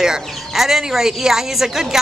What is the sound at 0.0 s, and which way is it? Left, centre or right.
Speech, centre.